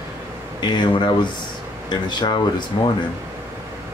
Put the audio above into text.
And when I was in the shower this morning,